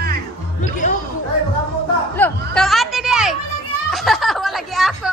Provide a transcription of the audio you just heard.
Lo, kang ate di ay. Wala gi ako.